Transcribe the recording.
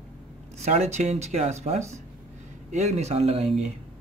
6.5 inch के आसपास एक निशान लगाएंगे।